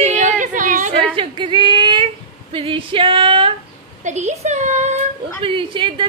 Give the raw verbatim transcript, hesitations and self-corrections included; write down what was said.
ओ Shukri, Prisha, परीसा, ओ प्रीशा इधर।